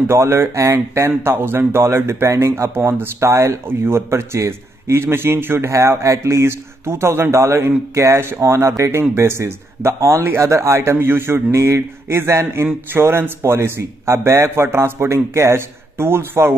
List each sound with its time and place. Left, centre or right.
0.0 s speech: right
5.7 s speech: right